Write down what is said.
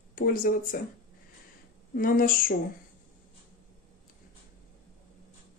Пользоваться. Наношу.